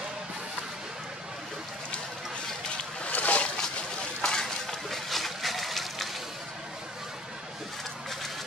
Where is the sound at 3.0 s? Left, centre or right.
Left.